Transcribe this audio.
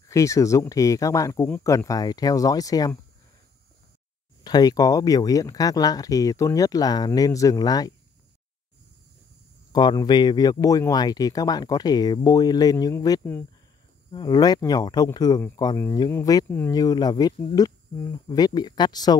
Khi sử dụng thì các bạn cũng cần phải theo dõi xem. Thấy có biểu hiện khác lạ thì tốt nhất là nên dừng lại. Còn về việc bôi ngoài thì các bạn có thể bôi lên những vết loét nhỏ thông thường, còn những vết như là vết đứt, vết bị cắt sâu.